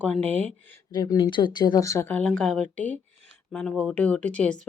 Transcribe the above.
రేపు నుంచి వచ్చేది వర్షాకాలం కాబట్టి మనం ఒకటి ఒకటి చేసి.